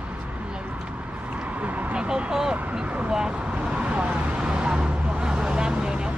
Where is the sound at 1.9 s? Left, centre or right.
Right.